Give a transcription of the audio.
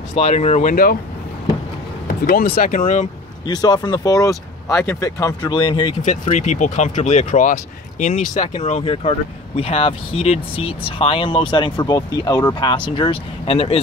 Sliding rear window. If we go in the second room, you saw from the photos, I can fit comfortably in here. You can fit three people comfortably across. In the second row here, Carter, we have heated seats, high and low setting for both the outer passengers, and there is